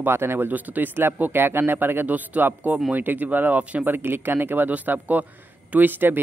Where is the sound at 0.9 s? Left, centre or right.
Right.